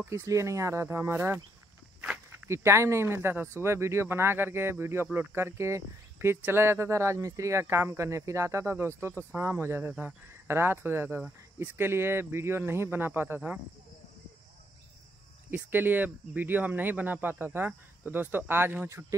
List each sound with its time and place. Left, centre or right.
0.0 s speech: right
0.8 s speech: right
2.4 s speech: right
15.5 s speech: right
18.9 s speech: right